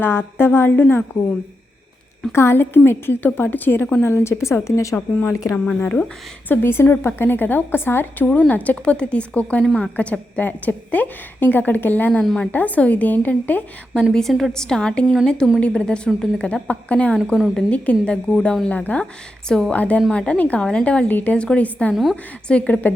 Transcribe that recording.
అత్త వాళ్ళు నాకు కాళ్ళకి మెట్లతో పాటు చీర కొనాలని చెప్పి south India shopping మాల్కి రమ్మన్నారు. So Besant road పక్కనే కదా, ఒక్కసారి చూడు, నచ్చకపోతే తీసుకోకు అని మా అక్క చెప్తే ఇంక అక్కడికి వెళ్ళాను అనమాట. సో ఇదేంటంటే మన బీసెంట్ రోడ్ స్టార్టింగ్లోనే తుమ్మిడి బ్రదర్స్ ఉంటుంది కదా, పక్కనే ఆనుకొని ఉంటుంది, కింద గూడౌన్ లాగా. సో అదనమాట. నేను కావాలంటే వాళ్ళ డీటెయిల్స్ కూడా ఇస్తాను. సో ఇక్కడ పెద్ద